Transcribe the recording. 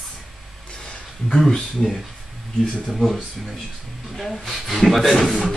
Goose. Не, geese — это множественное число. Да. Опять.